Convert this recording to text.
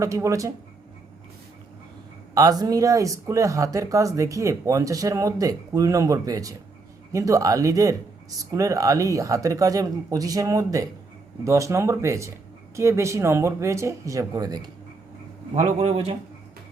কি বলেছে? আজমিরা স্কুলে হাতের কাজ দেখিয়ে 50-এর মধ্যে 20 নম্বর পেয়েছে, কিন্তু আলীদের স্কুলের আলী হাতের কাজে 25-এর মধ্যে 10 নম্বর পেয়েছে। কে বেশি নম্বর পেয়েছে হিসাব করে দেখি। ভালো করে বোঝো।